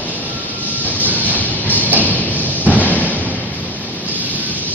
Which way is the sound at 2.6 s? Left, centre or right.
Right.